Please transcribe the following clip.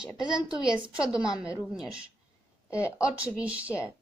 Się prezentuje. Z przodu mamy również oczywiście.